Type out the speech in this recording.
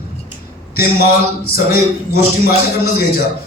ते माल सगळे गोष्टी माझ्याकडनंच घ्यायच्या.